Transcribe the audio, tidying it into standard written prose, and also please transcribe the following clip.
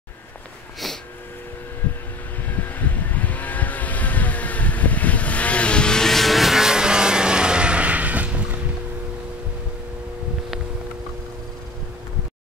(no speech)